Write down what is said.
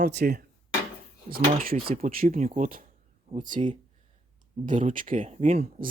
Змащується подшипник от у ці дирочки. Він